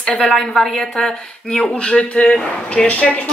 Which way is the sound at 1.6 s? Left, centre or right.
Left.